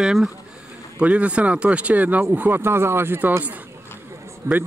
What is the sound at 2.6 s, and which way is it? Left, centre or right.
Speech, right.